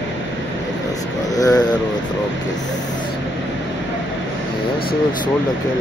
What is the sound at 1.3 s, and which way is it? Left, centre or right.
Speech, centre.